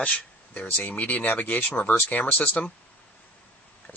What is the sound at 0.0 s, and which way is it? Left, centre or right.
Speech, left.